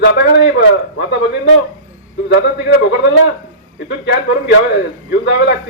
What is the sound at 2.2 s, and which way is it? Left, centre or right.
A man's voice, left.